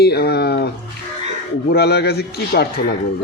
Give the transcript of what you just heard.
উপরওয়ালার কাছে কি প্রার্থনা করবেন?